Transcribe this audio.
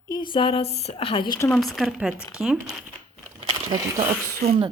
I zaraz, aha, jeszcze mam skarpetki. Czekajcie, to odsunę.